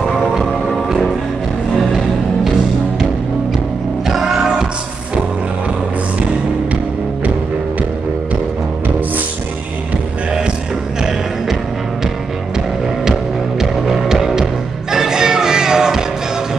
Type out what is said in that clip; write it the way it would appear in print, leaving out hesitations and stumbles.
Now it's a photo thing. Sweet as it. And here we are rebuilding.